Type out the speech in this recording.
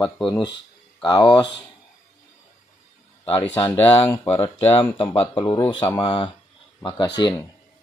Bonus kaos, tali sandang, peredam, tempat peluru, sama magasin.